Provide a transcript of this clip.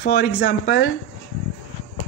For example,